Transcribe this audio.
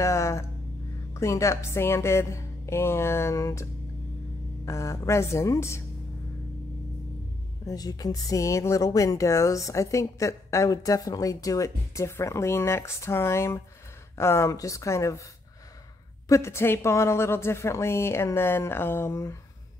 Cleaned up, sanded, and resined. As you can see, little windows. I think that I would definitely do it differently next time. Just kind of put the tape on a little differently and then